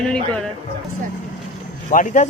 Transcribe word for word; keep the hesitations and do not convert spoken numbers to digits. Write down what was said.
করা। বাড়িতে।